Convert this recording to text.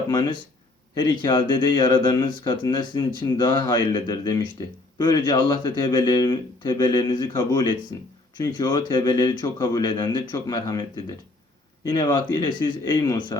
Yapmanız her iki halde de Yaradanınız katında sizin için daha hayırlıdır demişti. Böylece Allah da tevbelerinizi kabul etsin. Çünkü o tevbeleri çok kabul edendir, çok merhametlidir. Yine vaktiyle siz ey Musa!